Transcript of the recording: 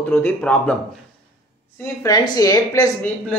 Through the problem. See friends, A plus B plus